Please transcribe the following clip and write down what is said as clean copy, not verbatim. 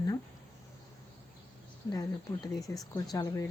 అన్నం. ఇలాగ పొట్టు తీసేసుకోవాలి. చాలా వేడి.